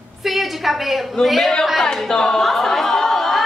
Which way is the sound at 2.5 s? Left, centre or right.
Centre.